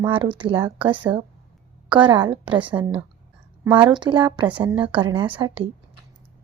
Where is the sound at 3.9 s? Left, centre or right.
Centre.